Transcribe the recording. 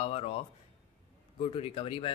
Power off, go to recovery by